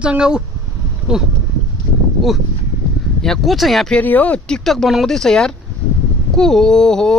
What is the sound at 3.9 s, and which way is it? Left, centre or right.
Speech, left.